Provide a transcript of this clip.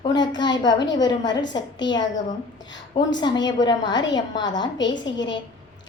உனக்காய் பவனி வரும் அருள் சக்தியாகவும் உன் சமயபுரம் மாரியம்மாதான் பேசுகிறேன்.